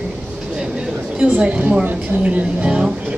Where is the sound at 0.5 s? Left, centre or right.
Centre.